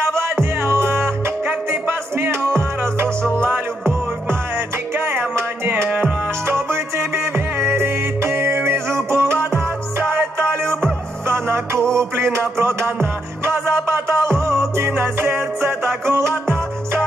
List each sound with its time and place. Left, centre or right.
0.0 s music: right